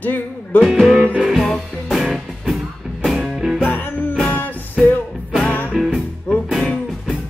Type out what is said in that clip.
Do because I'm walking by myself. I hope you.